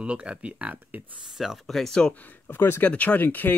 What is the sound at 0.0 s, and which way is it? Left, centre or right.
Speech, centre.